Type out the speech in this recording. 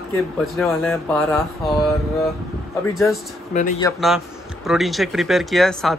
के बजने वाले हैं 12 और अभी जस्ट मैंने ये अपना protein shake prepare किया है। साथ।